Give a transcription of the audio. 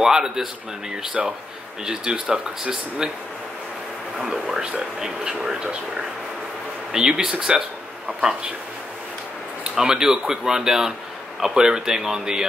Lot of discipline in yourself and just do stuff consistently. I'm the worst at English words, I swear. And you'll be successful, I promise you. I'm gonna do a quick rundown. I'll put everything on the